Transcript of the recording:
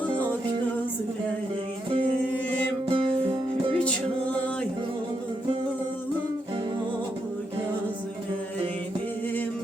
Közleydim. 3 ay oldu yol gözleydim.